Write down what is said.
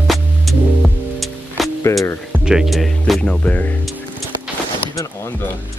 Bear. JK, there's no bear. Even on the